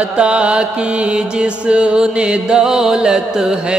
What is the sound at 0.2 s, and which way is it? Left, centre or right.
Music, centre.